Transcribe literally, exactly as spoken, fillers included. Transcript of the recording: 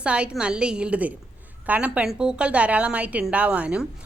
ആയിട്ട് നല്ല ഈൽഡ് തരും. കാരണം പെൺപൂക്കൾ ധാരാളമായിട്ട് ഉണ്ടാവാനും.